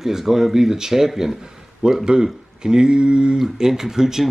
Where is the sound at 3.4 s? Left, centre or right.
Centre.